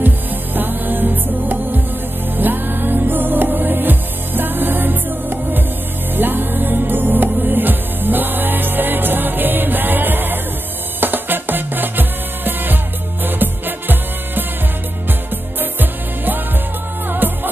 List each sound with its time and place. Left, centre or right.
0.6 s music: right
15.6 s music: right